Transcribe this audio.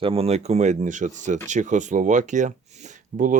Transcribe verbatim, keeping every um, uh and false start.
Саме найкумедніше — це Чехословакія було.